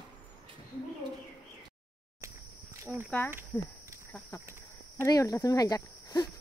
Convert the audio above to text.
Ulta. Ari ulta simi haijak.